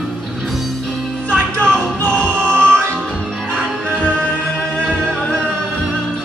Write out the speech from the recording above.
Psycho boys and girls.